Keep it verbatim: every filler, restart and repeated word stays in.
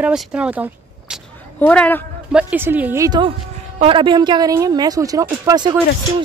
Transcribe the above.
बस इतना बताऊँ, हो रहा है ना, बस इसलिए यही तो। और अभी हम क्या करेंगे, मैं सोच रहा हूँ ऊपर से कोई रस्सी।